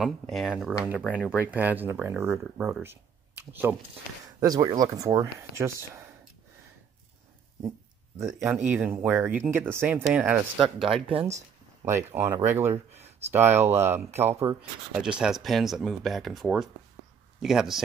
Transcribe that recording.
Them and ruin their brand new brake pads and their brand new rotors. So this is what you're looking for, just the uneven wear. You can get the same thing out of stuck guide pins, like on a regular style caliper that just has pins that move back and forth. You can have the